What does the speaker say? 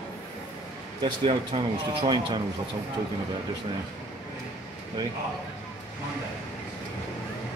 That's the old tunnels, the train tunnels I was talking about just now. See?